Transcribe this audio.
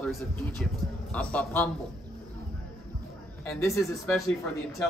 Of Egypt, Abba Pambo. And this is especially for the intelligent.